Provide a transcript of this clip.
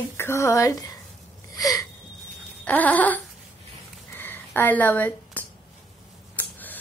God. I love it.